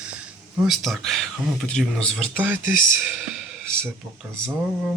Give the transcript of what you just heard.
Ось так. Кому потрібно, звертайтесь. Все показав вам.